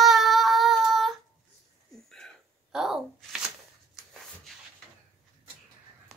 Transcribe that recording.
Oh.